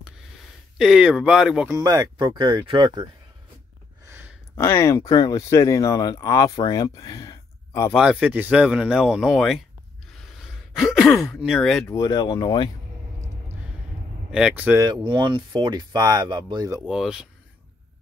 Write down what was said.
Hey everybody, welcome back. ProCarrier Trucker. I am currently sitting on an off-ramp off I-57 in Illinois, near Edgewood, Illinois. Exit 145, I believe it was.